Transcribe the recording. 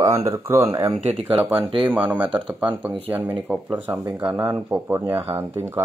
Underground MD38D, manometer depan, pengisian mini coupler samping kanan, popornya hunting.